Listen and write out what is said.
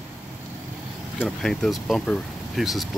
Gonna paint those bumper pieces